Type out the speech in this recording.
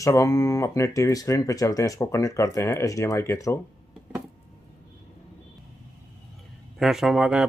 अब हम अपने टीवी स्क्रीन पे चलते हैं, इसको कनेक्ट करते हैं HDMI के थ्रू। फ्रेंड्स हम आ गए।